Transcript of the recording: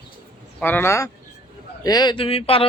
পারো না? এ তুমি পারো।